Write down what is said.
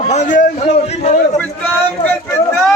కల్పిద్దాం, కల్పిద్దాం.